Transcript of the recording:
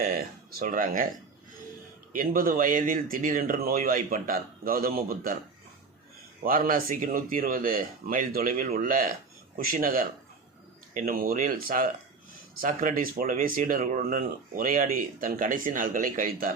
சொல்கிறாங்க. 80 வயதில் திடீரென்று நோய்வாய்ப்பட்டார் கௌதம புத்தர். வாரணாசிக்கு 120 மைல் தொலைவில் உள்ள குஷிநகர் என்னும் ஊரில் சாக்ரடீஸ் போலவே சீடர்களுடன் உரையாடி தன் கடைசி நாட்களை கழித்தார்.